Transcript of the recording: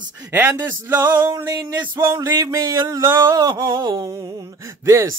And this loneliness won't leave me alone. This